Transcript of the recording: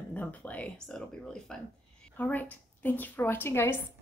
them play. So it'll be really fun. All right. Thank you for watching, guys.